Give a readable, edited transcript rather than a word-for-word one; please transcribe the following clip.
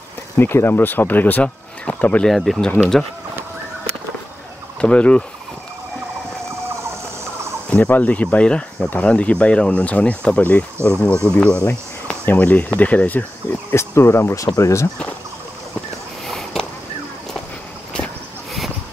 निकै राम्रो सप्रेको छ, तपाईँले यहाँ देख्न सक्नुहुन्छ। तपाईँहरू नेपालदेखि बाहिर या धरानदेखि बाहिर हुनुहुन्छ भने तपाईँले रोप्नुभएको बिरुवाहरूलाई यहाँ मैले देखाइरहेको छु, यस्तो राम्रो सप्रेको छ।